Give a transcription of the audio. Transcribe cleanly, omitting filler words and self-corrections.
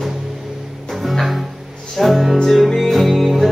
ฉันจะมี